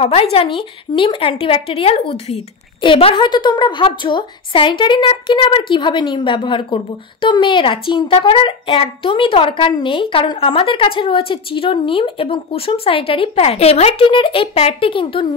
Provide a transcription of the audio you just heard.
সবাই জানি নিম অ্যান্টিব্যাকটেরিয়াল উদ্ভিদ। এবার হয়তো তোমরা ভাবছো স্যানিটারি ন্যাপকিনে আবার কিভাবে নিম ব্যবহার করব। তো মেয়েরা চিন্তা করার একদমই দরকার নেই, কারণ আমাদের কাছে রয়েছে চির নিম এবং কুসুম স্যানিটারি প্যাড। এভারটিনের এই প্যাডটি কিন্তু